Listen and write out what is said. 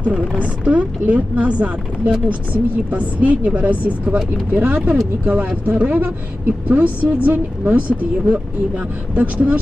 Построена 100 лет назад для нужд семьи последнего российского императора Николая II и по сей день носит его имя. Так что наш